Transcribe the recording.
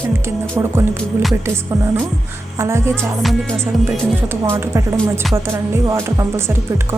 And కింద కూడా కొన్ని పువ్వులు పెట్టేసుకున్నాను. అలాగే చాలామంది ప్రసాదం పెట్టిన తర్వాత వాటర్ పెట్టడం మర్చిపోతారండి. వాటర్ కంపల్సరీ పెట్టుకోవాలి.